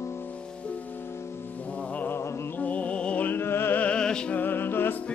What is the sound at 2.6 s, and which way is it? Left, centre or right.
Music, left.